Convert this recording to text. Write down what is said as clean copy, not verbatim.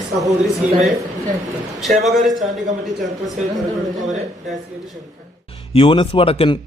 സഹോദരി സീമയെ ക്ഷേമകാര്യ standing committee ചെയർപേഴ്സണായി തെരഞ്ഞെടുത്തു. അവരെ ഡയസിലേക്ക് ക്ഷണിക്കാം. യൂനസ് വടക്കൻ.